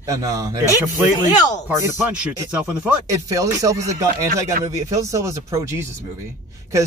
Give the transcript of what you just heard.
No, it completely, pardon the pun, shoots itself in the foot. It fails itself as a anti-gun movie. It fails itself as a pro-Jesus movie. Because